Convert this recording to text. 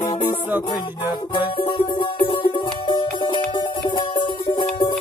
Dîsa xweş diqis.